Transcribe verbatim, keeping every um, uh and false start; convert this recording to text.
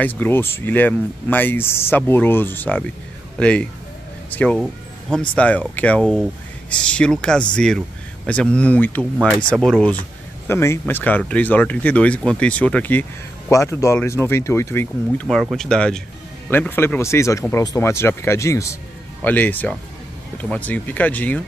Mais grosso, ele é mais saboroso, sabe? Olha aí. Esse aqui é o Home Style, que é o estilo caseiro, mas é muito mais saboroso. Também mais caro, três dólares e trinta e dois, enquanto esse outro aqui, quatro dólares e noventa e oito, vem com muito maior quantidade. Lembra que eu falei pra vocês, ó, de comprar os tomates já picadinhos? Olha esse, ó, o tomatezinho picadinho.